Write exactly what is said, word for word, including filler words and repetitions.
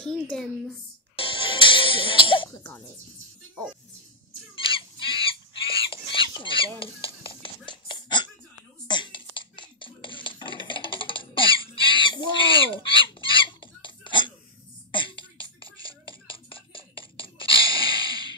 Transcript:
Kingdom. Here, click on it. Oh. Try again. Whoa!